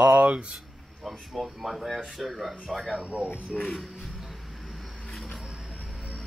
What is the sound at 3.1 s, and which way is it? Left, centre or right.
Speech, right.